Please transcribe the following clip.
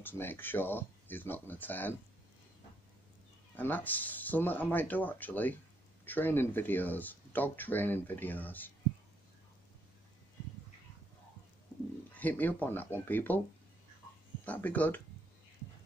To make sure he's not going to turn. And that's something I might do actually. Training videos, dog training videos. Hit me up on that one, people. That'd be good.